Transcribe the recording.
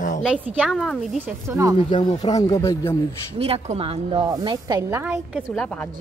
Lei si chiama? Mi dice il suo nome? Io mi chiamo Franco per gli amici. Mi raccomando, metta il like sulla pagina.